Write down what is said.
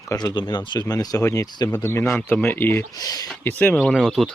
Кажу домінант. Щось в мене сьогодні з цими домінантами і цими вони отут.